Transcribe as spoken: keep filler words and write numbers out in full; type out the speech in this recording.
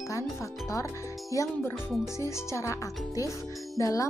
Faktor yang berfungsi secara aktif dalam